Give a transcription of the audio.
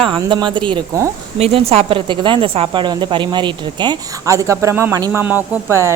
அந்த மாதிரி இருக்கும். மிதுன் சாப்பிட்றதுக்கு தான் இந்த சாப்பாடு வந்து பரிமாறிட்டு இருக்கேன். அதுக்கப்புறமா மணிமாமாவுக்கும் இப்போ.